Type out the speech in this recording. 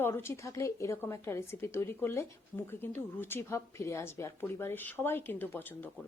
অরুচি থাকলে এরকম একটা রেসিপি তৈরি করলে মুখে কিন্তু রুচি ভাব ফিরে আসবে আর পরিবারের সবাই কিন্তু পছন্দ করবে।